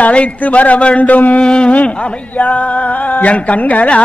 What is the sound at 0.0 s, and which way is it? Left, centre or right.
A man's voice, left.